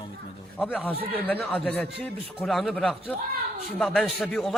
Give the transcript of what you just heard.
Abi Hazreti Ömer'in adaleti, biz Kur'an'ı bıraktık. Şimdi bak ben size bir olay